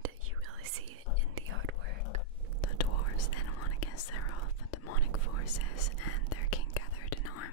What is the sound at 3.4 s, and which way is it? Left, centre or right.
Whispering, left.